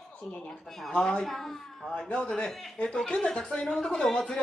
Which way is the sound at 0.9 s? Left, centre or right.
Left.